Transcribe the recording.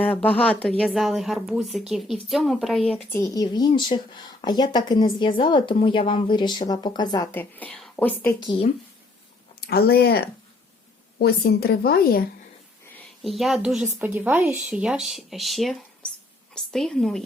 Багато в'язали гарбузиків і в цьому проєкті, і в інших, а я так і не зв'язала, тому я вам вирішила показати ось такі. Але осінь триває, і я дуже сподіваюся, що я ще встигну.